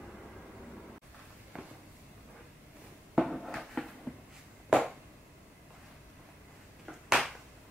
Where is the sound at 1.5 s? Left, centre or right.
Centre.